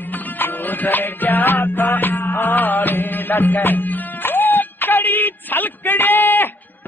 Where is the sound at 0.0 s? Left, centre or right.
Left.